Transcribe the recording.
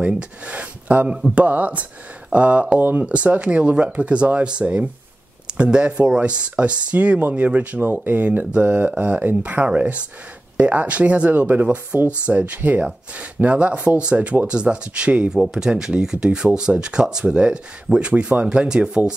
But on certainly all the replicas I've seen, and therefore I assume on the original in Paris, it actually has a little bit of a false edge here. Now that false edge, what does that achieve? Well, potentially you could do false edge cuts with it, which we find plenty of false